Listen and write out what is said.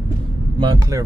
Montclair.